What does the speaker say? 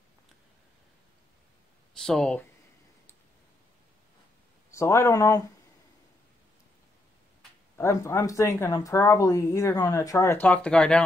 So I don't know. I'm thinking I'm probably either going to try to talk the guy down.